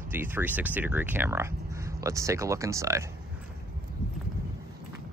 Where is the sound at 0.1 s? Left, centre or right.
Centre.